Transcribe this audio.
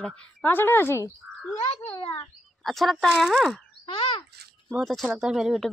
कहाँ चढ़े हो जी? अच्छा लगता है यहाँ? हाँ। बहुत अच्छा लगता है मेरे बेटे।